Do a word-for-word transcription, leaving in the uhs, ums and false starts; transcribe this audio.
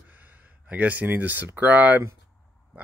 I guess you need to subscribe.